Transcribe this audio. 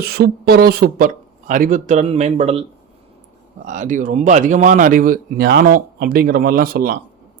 சூப்பரோ super, அறிவுத்திறன் மேம்படல், ரொம்ப அதிகமான அறிவு, ஞானம் அப்படிங்கிற மாதிரிலாம் சொல்லலாம்.